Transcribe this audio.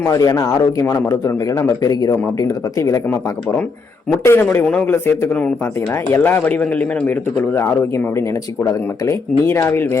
மாதிரியான ஆரோக்கியமான மருத்துவ நன்மைகளை நம்ம பெறுகிறோம் அப்படின்றத பற்றி விளக்கமாக பார்க்க போகிறோம். முட்டை நம்மளுடைய உணவுகளை சேர்த்துக்கணும்னு பார்த்தீங்கன்னா எல்லா வடிவங்களையுமே நம்ம எடுத்துக்கொள்வது ஆரோக்கியம் அப்படின்னு நினைச்சிக்கூடாதுங்க மக்களே. நீராவில்.